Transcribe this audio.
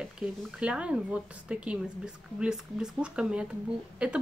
Calvin Klein, вот с такими, с блескушками, это